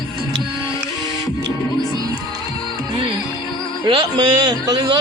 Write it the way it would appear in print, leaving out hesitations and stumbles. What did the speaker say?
เลอะมือตอนนี้เลอะ